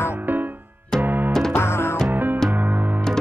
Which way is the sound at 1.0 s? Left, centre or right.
Right.